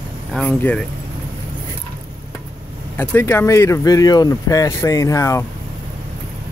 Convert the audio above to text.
I don't get it. I think I made a video in the past saying how